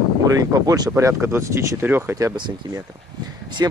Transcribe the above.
Уровень побольше, порядка 24 хотя бы сантиметров. Всем